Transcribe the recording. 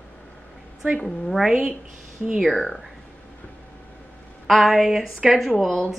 It's like right here. I scheduled